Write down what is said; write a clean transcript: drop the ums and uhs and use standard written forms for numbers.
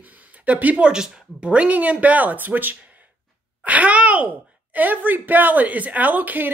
That people are just bringing in ballots, which, how? Every ballot is allocated.